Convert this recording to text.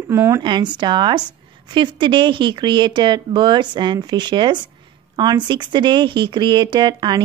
moon and stars. Fifth day he created birds and fishes. On sixth day he created animals.